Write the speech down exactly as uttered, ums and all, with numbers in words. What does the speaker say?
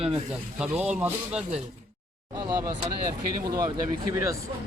Lazım. Tabii o olmadı mı ben de yok. Allah ben sana erkeğini buldum abi. Demek ki biraz.